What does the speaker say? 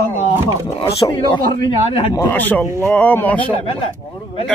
മാഷാ അല്ലാ, മാഷാ അല്ലാ.